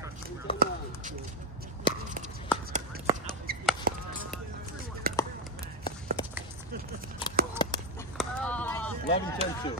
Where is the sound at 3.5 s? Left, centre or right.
Right.